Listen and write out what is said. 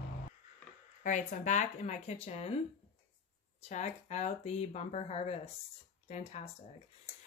All right, so I'm back in my kitchen. Check out the bumper harvest. Fantastic.